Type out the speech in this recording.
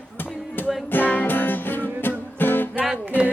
ดวงจันทร์ รักคือ